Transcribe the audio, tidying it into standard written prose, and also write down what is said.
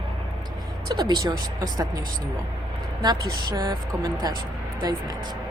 Co tobie się ostatnio śniło? Napisz w komentarzu, daj znać.